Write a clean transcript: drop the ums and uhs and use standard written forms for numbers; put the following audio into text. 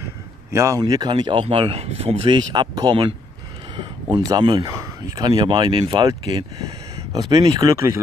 Ja, und hier kann ich auch mal vom Weg abkommen und sammeln. Ich kann hier mal in den Wald gehen. Was bin ich glücklich.